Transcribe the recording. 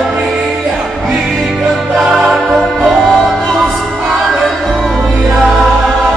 Alegria e cantar com todos, aleluia.